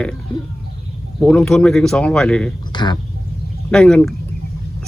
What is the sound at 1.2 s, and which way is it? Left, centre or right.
Speech, centre.